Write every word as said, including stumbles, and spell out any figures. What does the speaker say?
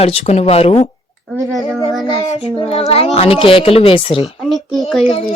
నడుచుకుని వారు విరోధముగా నడుచుకునేవారు అని కేకలు వేసిరి. అని కేకలు.